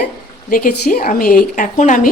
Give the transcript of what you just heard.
রেখেছি। এখন আমি।